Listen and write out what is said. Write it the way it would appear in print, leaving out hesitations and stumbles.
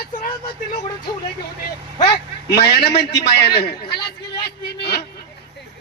सरळ मध्ये लुगडं ठेवलंय घेऊन ये. हे? मायानं म्हणती, मायानं. खलास केली असती मी. हा?